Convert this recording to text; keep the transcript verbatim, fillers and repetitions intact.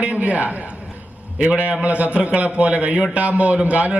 ഇല്ല. ഇവിടെ നമ്മളെ ശത്രുക്കളെ പോലെ കൈയൊട്ടാൻ പോലും കാലു.